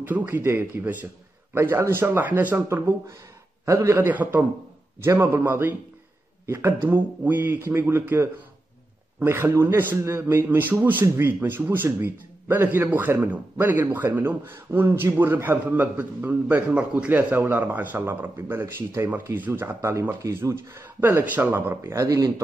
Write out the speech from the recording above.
Trou كي داير كيفاش. الله يجعل ان شاء الله حنا نطلبوا هذو اللي غادي يحطهم جمال بلماضي يقدموا وكيما يقول لك ما يخلوناش، ما نشوفوش ال vide، ما نشوفوش ال vide. بالك يلعبوا خير منهم، بالك يلعبوا خير منهم ونجيبوا الربحه فما، بالك نماركو ثلاثة ولا أربعة ان شاء الله بربي، بالك شي تاي ماركي زوج، عطالي ماركي زوج، بالك ان شاء الله بربي. هذه اللي.